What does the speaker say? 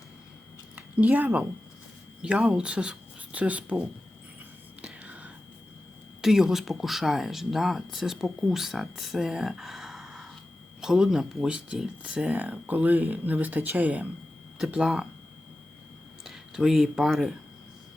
Дьявол. Дьявол — це ти його спокушаєш, да? Це спокуса, це холодна постіль, це коли не вистачає тепла твоєї пари.